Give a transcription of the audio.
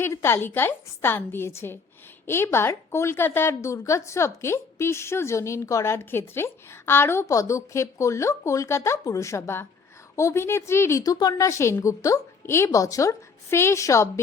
তালিকায় স্থান দিয়েছে। এবার কলকাতার দুর্গোৎসবকে বিশ্বজনীন করার ক্ষেত্রে আরও পদক্ষেপ করল কলকাতা পুরসভা। অভিনেত্রী ঋতুপর্ণা সেনগুপ্ত এবছর ফেস অব।